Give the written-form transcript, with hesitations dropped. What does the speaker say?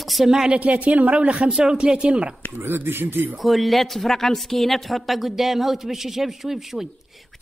تقسمها على 30 مرة ولا 35 مرة. كل وحده دي شنتيفه. كلها تفرقه مسكينه تحطها قدامها وتبششها بشوي بشوي.